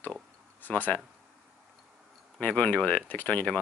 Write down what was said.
すいません。目分量で適当に入れま